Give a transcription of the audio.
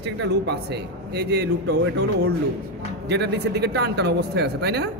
একটা লুপ আছে, এই যে লুপটা, এটা হলো ওল্ড লুপ, যেটা নিচের দিকে টান টান অবস্থায় আছে, তাই না?